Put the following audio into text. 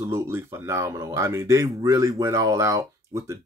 Absolutely phenomenal. I mean, they really went all out with the